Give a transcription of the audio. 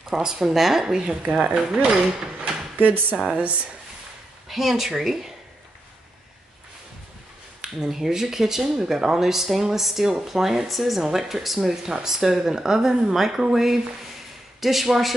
Across from that, we have got a really good size pantry. And then here's your kitchen. We've got all new stainless steel appliances, an electric smooth top stove and oven, microwave, dishwasher.